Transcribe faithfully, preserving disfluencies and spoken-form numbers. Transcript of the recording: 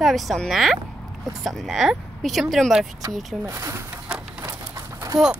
Så har vi såna och såna. Vi köpte dem bara för tio kronor. Ja.